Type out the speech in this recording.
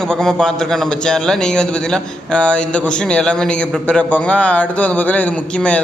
பக்கமாக பார்த்துருக்கோம் நம்ம சேனலில். நீங்கள் வந்து பார்த்தீங்கன்னா இந்த கொஸ்டின் எல்லாமே நீங்கள் ப்ரிப்பேர் போங்க. அடுத்து வந்து பார்த்தீங்கன்னா இது முக்கியமாக.